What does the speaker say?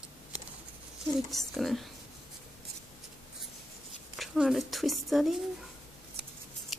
I'm just gonna try to twist that in.